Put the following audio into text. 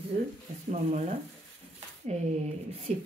œufs à ce moment-là. Et c'est